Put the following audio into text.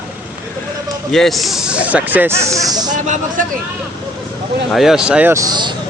Yes, success. Ayos, ayos.